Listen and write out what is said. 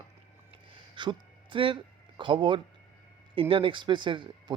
সূত্রের খবর, ইন্ডিয়ান এক্সপ্রেসের।